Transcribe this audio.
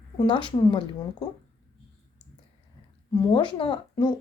У нашому малюнку можна, ну,